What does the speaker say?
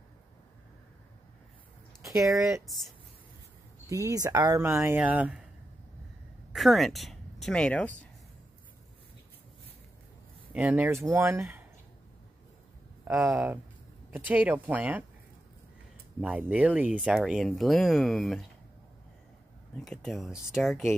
Carrots. These are my currant tomatoes. And there's one potato plant. My lilies are in bloom. Look at those stargazers.